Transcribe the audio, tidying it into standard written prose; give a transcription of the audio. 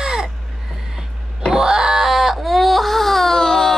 Wow! Wow!